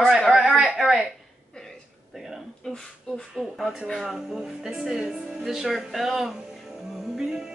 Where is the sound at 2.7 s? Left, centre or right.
Centre.